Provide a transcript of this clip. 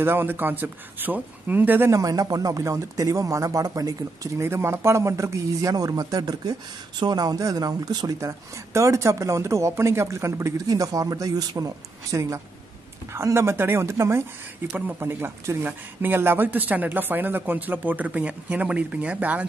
இதுதான் வந்து concept. So இந்த இதை நம்ம என்ன பண்ணோம் அப்படின்னா வந்துட்டு தெளிவாக மனப்பாடம் பண்ணிக்கணும், சரிங்களா? இது மனப்பாடம் பண்ணுறதுக்கு ஈஸியான ஒரு மெத்தட் இருக்குது. ஸோ நான் வந்து அதை நான் உங்களுக்கு சொல்லித்தரேன். தேர்ட் சாப்டரில் வந்துட்டு ஓப்பனிங் கேபிட்டல் கண்டுபிடிக்கிறதுக்கு இந்த ஃபார்மேட் தான் யூஸ் பண்ணுவோம், சரிங்களா? அந்த மெத்தடையும் வந்துட்டு நம்ம இப்போ நம்ம பண்ணிக்கலாம், சரிங்களா? நீங்கள் 11th ஸ்டாண்டர்டில் ஃபைனல் அக்கௌண்ட்ஸில் போட்டிருப்பீங்க. என்ன பண்ணியிருப்பீங்க? பேலன்ஸ்.